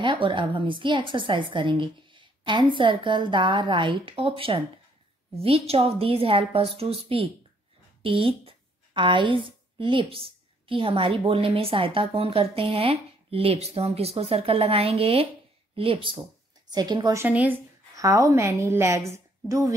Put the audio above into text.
है और अब हम इसकी एक्सरसाइज करेंगे। Encircle the right option. Which of these help us to speak? Teeth, eyes, lips. कि हमारी बोलने में सहायता कौन करते हैं? लिप्स। तो हम किसको सर्कल लगाएंगे? लिप्स को। Second question is how many legs do